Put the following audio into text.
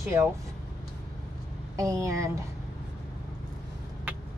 Shelf, and